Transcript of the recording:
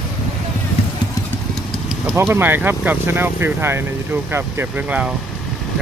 แล้วพบกันใหม่ครับกับ Channel ฟิลไทยใน YouTube ครับ เก็บเรื่องราว